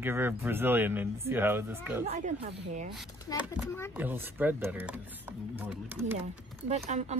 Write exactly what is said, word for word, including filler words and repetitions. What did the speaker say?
Give her a Brazilian and see how this goes. No, I don't have hair. Can I put some on? It'll spread better if it's more liquid. Yeah, but I'm, I'm.